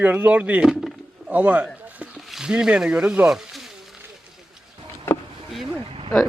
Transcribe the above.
Göre zor değil. Ama bilmeyene göre zor. İyi mi?